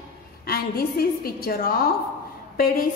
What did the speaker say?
And this is picture of pedestal.